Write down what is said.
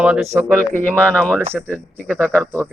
আমাদের সকলকে ঈমান আমলের সাথে টিকে থাকার তৌফিক।